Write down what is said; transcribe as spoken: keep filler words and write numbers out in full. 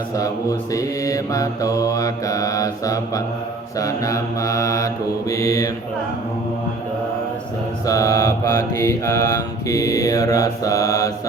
สวุสีมโตกาสปะสนามาตุวิ สัพพทิอังคีรสาส